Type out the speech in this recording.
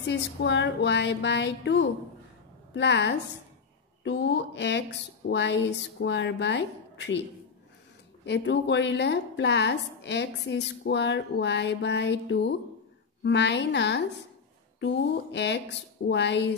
Square y by two plus two x y square by three. এইটো কৰিলে plus x square y by two minus two x y.